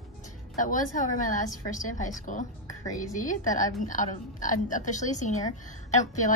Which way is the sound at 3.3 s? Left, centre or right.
Left.